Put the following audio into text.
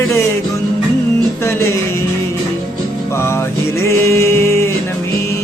गुंतले, पाहिले न मी.